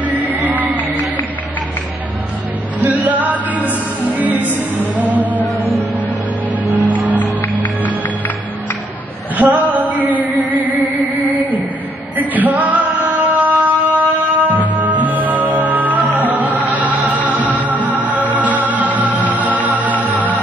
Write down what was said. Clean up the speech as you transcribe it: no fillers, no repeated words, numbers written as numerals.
Lagi nasisigaw, tanging ikaw.